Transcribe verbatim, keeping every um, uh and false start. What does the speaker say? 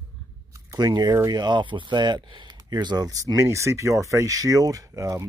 Clean your area off with that. Here's a mini C P R face shield. Um,